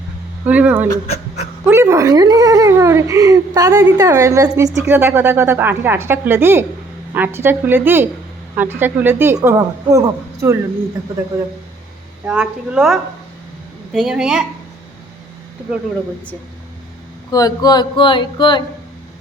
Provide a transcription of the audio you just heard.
উলি বাবালি, উলি বাবালি, উলি বাবালি বাবালি, তাড়াতাড়ি দিতে হবে। বেশ মিষ্টিটা দেখো দেখো দেখো, আঁটিটা খুলে দিই, আঁটিটা খুলে দিই, আঁটিটা খুলে দিই। ও বাবা, ও বাবা, চললো নি। দেখো দেখো দেখো, আঁটিগুলো ভেঙে ভেঙে টুকরো টুকরো করছে। কই কই কই কই?